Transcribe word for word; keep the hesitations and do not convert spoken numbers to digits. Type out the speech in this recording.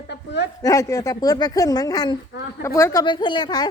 ตะปืด เจอตะปืดไปขึ้นเหมือนกันตะปืดก็ไปขึ้นเลขท้าย